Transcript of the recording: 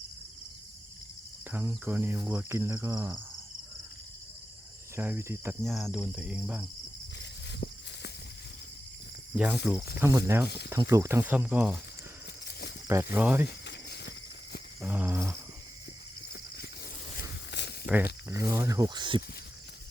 ทั้งกรณีวัวกินแล้วก็ ใช้วิธีตัดหญ้าโดนตัวเองบ้าง ยางปลูกทั้งหมดแล้ว ทั้งปลูกทั้งซ่อมก็ 800 860